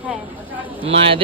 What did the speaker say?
হ্যাঁ। মায়েদের।